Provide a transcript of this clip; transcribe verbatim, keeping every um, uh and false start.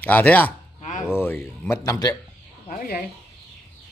À thế à? À. Ôi, mất năm triệu. Bởi vậy.